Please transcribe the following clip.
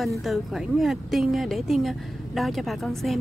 Mình từ khoảng Tiên để Tiên đo cho bà con xem.